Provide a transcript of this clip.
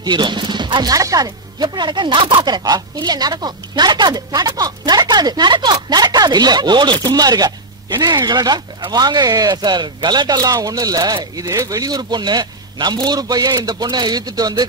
தீரும். அது நடக்காது. எப்படி நடக்க நான் பாக்குறேன். இல்ல நடக்கும். நடக்காது. நடக்கும். நடக்காது. நடக்கும். நடக்காது. இல்ல ஓடும். சும்மா இருக்க. என்ன கலாட்டா? வாங்க சார், கலாட்டெல்லாம் ஒண்ணும் இல்ல. இது வெளியூர் பொண்ணு, நம்ம ஊர் பையன் இந்த பொண்ணை இழுத்துட்டு வந்து.